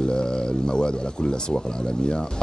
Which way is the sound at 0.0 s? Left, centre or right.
Left.